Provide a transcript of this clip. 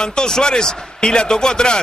Levantó Suárez y la tocó atrás.